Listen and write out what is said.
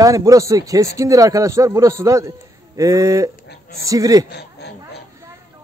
Yani burası keskindir arkadaşlar. Burası da sivri.